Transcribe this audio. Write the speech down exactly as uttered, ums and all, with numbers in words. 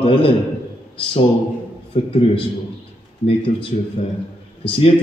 Hulle sal vertroos word. Net tot sover. Geseënd.